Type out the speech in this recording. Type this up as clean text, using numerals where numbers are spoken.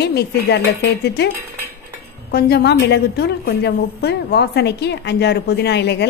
Mixie ஜாரில் சேர்த்துட்டு கொஞ்சமாக மிளகுத்தூள், கொஞ்சம் உப்பு, வாசனைக்கு 5-6 புதினா இலைகள்.